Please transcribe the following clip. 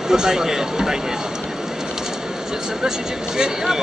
Tutaj nie, tutaj nie. Serdecznie dziękuję.